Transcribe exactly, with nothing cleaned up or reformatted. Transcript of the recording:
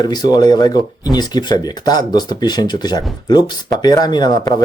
Serwisu olejowego i niski przebieg, tak do stu pięćdziesięciu tysiaków. Lub z papierami na naprawę.